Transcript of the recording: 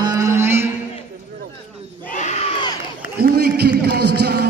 Wicket goes down.